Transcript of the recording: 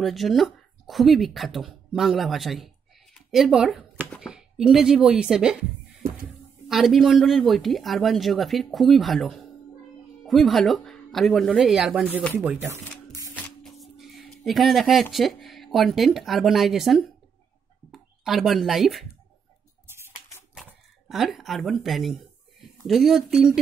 জন্য খুবই বিখ্যাত বাংলা ভাষায়। এরপর ইংরেজি বই হিসেবে আরবি মণ্ডলের বইটি আরবান জিওগ্রাফির খুবই ভালো, খুবই ভালো আরবি মণ্ডলের এই আরবান জিওগ্রাফি বইটা। এখানে দেখা যাচ্ছে content, urbanisation, urban life আর আরবান প্ল্যানিং। যদিও তিনটে।